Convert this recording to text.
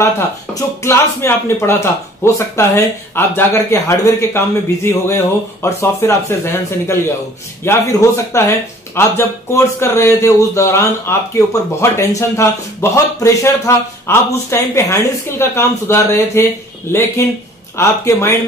था, जो क्लास में आपने पढ़ा था। हो सकता है आप जाकर के हार्डवेयर के काम में बिजी हो गए हो और सॉफ्टवेयर आपसे जहन से निकल गया हो, या फिर हो सकता है आप जब कोर्स कर रहे थे उस दौरान आपके ऊपर बहुत टेंशन था, बहुत प्रेशर था, आप उस टाइम पे हैंड स्किल का काम सुधार रहे थे, लेकिन आपके माइंड।